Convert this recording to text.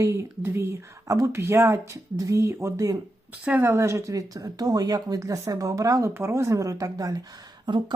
2 або 5, 2, 1. Все залежить від того, як ви для себе обрали по розміру і так далі.